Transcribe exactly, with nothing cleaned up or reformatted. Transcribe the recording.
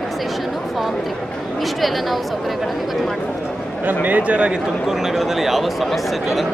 ಫಿಕ್ಸೇಷನು, form three, ಇಷ್ಟು ಎಲ್ಲ ನಾವು ಸೌಕರ್ಯಗಳನ್ನು ಇವತ್ತು ಮಾಡ್ಕೊಡ್ತೀವಿ. ಮೇಡಮ್, ಮೇಜರ್ ಆಗಿ ತುಮಕೂರು ನಗರದಲ್ಲಿ ಯಾವ ಸಮಸ್ಯೆ ಜ್ವಲಂತ?